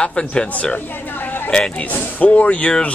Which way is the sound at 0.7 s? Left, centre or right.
Left.